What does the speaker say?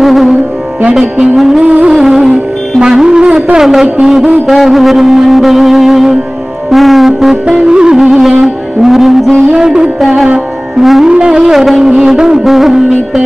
கிடைக்கும்னு மண்ண தொலைக்குது கவர்மெண்டு. ஊத்து தண்ணிய உறிஞ்சி எடுத்தா உள்ள இறங்கிடும் பூமி.